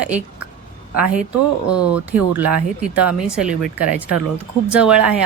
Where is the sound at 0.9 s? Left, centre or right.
Right.